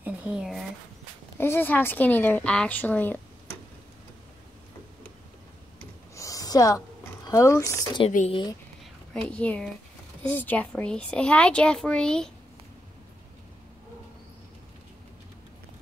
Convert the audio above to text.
And here. This is how skinny they're actually supposed to be. Right here. This is Jeffrey. Say hi, Jeffrey.